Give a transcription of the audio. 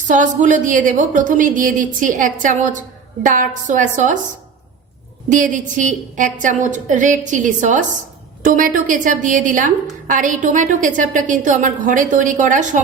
সসগুলো দিয়ে দেব। প্রথমেই দিয়ে দিচ্ছি 1 চামচ dark soya sauce, দিয়ে দিচ্ছি 1 চামচ red chilli sauce, tomato ketchup দিয়ে দিলাম। আর এই টমেটো কেচাপটা কিন্তু আমার ঘরে তৈরি করা।